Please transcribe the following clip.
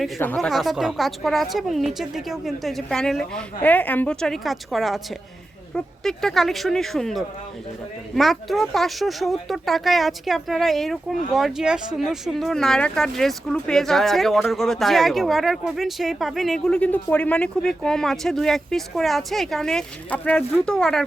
সুন্দর, হাতাতেও কাজ করা আছে এবং নিচের দিকেও কিন্তু এই যে প্যানেলে এমব্রয়ডারি কাজ করা আছে। প্রত্যেকটা কালেকশনই সুন্দর। মাত্র 570 টাকায় আজকে আপনারা এরকম গর্জিয়াস সুন্দর সুন্দর নায়রা কাট ড্রেসগুলো পেয়ে যাচ্ছেন। অর্ডার করবে তাই যে আগে অর্ডার করবেন সেই পাবেন। এগুলো কিন্তু পরিমাণে খুবই কম আছে, 2-1 পিস করে আছে, এই কারণে আপনারা দ্রুত অর্ডার।